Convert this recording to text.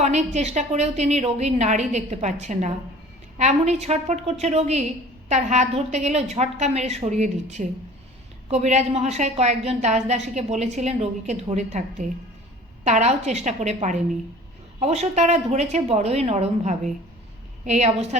অনেক চেষ্টা করেও তিনি রোগীর নাড়ি দেখতে পাচ্ছেন না। এমনই ছটফট করছে রোগী, তার হাত ধরতে গেলেও ঝটকা মেরে সরিয়ে দিচ্ছে। কবিরাজ মহাশয় কয়েকজন দাস দাসীকে বলেছিলেন রোগীকে ধরে থাকতে, তারাও চেষ্টা করে পারেনি। অবশ্য তারা ধরেছে বড়ই নরমভাবে। এই অবস্থা।